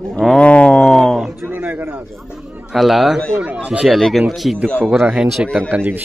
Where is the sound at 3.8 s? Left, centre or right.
Centre.